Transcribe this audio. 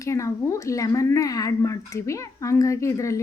ನಾವು ಲೆಮನ್ನ ಆ್ಯಡ್ ಮಾಡ್ತೀವಿ, ಹಂಗಾಗಿ ಇದರಲ್ಲಿ.